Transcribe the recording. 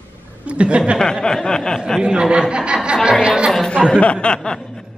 Meeting over. Sorry, I'm done.